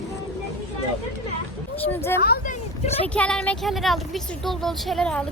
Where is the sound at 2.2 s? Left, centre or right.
Left.